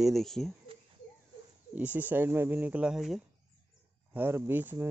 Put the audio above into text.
ये देखिए इसी साइड में भी निकला है ये, हर बीच में।